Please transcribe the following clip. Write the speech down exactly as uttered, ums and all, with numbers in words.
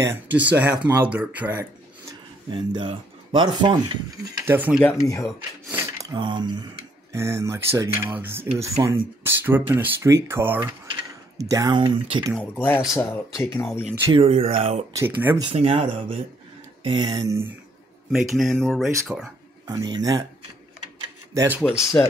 Yeah, just a half mile dirt track, and uh, a lot of fun. Definitely got me hooked. Um, and like I said, you know, it was, it was fun stripping a street car down, taking all the glass out, taking all the interior out, taking everything out of it, and making it into a race car. I mean, that that's what set